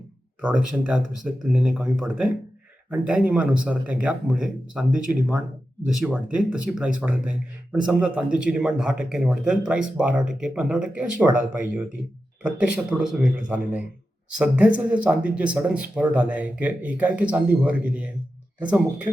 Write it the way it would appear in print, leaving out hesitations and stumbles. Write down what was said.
Production त्या तुलनेने कमी पडते आणि त्या नियमानुसार त्या गॅपमुळे चांदीची डिमांड जशी वाढते तशी प्राईस वाढत आहे. पण समजा चांदीची डिमांड 10 टक्क्याने वाढते तर प्राईस 12%, 15% अशी वाढायला पाहिजे होती. प्रत्यक्षात थोडंसं वेगळं झालेलं आहे. सध्याचं जे चांदीत जे सडन स्पर्ट आलं आहे की एकाएकी चांदी वर गेली आहे, त्याचं मुख्य